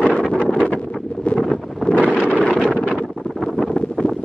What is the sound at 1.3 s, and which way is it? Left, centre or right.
Wind noise, centre.